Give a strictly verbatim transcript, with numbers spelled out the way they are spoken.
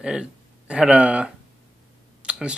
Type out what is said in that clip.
It had a